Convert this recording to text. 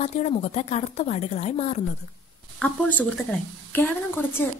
ചപ്പാത്തിയുടെ മുഖത്തെ കറുത്ത പാടുകളായി മാറുന്നത്. അപ്പോൾ സുഹൃത്തുക്കളെ, കേവലം കുറച്ച്